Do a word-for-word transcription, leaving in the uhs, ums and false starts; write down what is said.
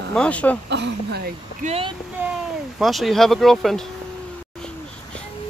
Masha. Oh my goodness. Masha, you have a girlfriend.